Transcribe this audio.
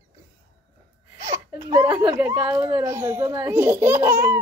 Esperando que cada una de las personas, mis queridos seguidores.